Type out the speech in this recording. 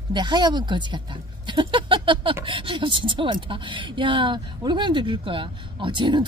근데 하엽은 거지 같다. 하엽 진짜 많다. 야, 우리 고객님들 그럴 거야. 아, 쟤는.